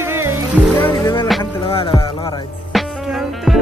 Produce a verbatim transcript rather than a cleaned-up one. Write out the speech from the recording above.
Nna di lebelela kgantele wa lebala gore.